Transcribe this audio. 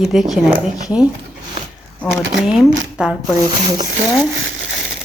দেখি না, দেখি। ও ডিম, তারপরে এটা হচ্ছে।